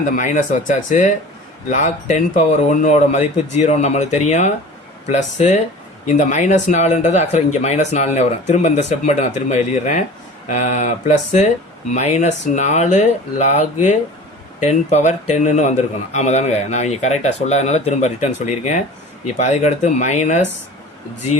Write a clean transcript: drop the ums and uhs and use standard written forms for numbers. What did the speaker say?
இந்த மைனஸ் வச்சாச்சு. Lock 10 power 1ஓட மதிப்பு 0ன்னு நம்மளுக்கு தெரியும். ப்ளஸ்ஸு இந்த மைனஸ் 4ன்றது அக்கறை இங்கே மைனஸ் 4னே வரும். திரும்ப இந்த ஸ்டெப் மட்டும் நான் திரும்ப எழுதிடுறேன். ப்ளஸ்ஸு மைனஸ் 4 log 10 power 10ன்னு வந்திருக்கணும். ஆமாம் தானுங்க? நான் இங்கே கரெக்டாக சொல்லாதனால திரும்ப ரிட்டர்ன் சொல்லியிருக்கேன். இப்போ அதுக்கடுத்து மைனஸ் 0.